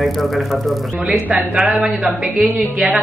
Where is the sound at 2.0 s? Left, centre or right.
Right.